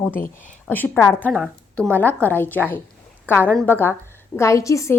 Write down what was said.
दे अशी प्रार्थना तुम्हाला करायची आहे. कारण बघा, गायीची सेवा.